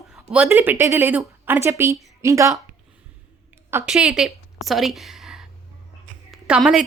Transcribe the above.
వదిలిపెట్టేది లేదు అని చెప్పి ఇంకా అక్షయ్ అయితే, సారీ, కమల్.